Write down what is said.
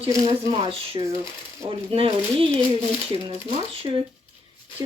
Не змащую, не олією, нічим не змащую.